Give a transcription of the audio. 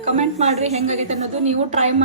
Comment ಮಾಡ್ರಿ ಹೆಂಗಾಗೈತೆ ಅನ್ನೋದು. ನೀವು ಟ್ರೈ.